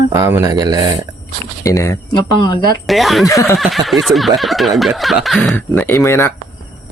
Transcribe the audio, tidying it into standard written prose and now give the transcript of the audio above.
Amo na gali. Ine. Nga pangagat. Isog ba? Pangagat ba? Na, imo yan, nak.